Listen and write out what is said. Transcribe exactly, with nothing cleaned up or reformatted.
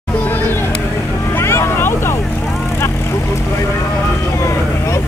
Een auto.